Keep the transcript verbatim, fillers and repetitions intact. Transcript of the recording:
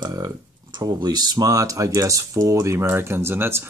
uh, probably smart, I guess, for the Americans, and that's